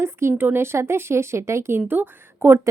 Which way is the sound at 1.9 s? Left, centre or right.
Right.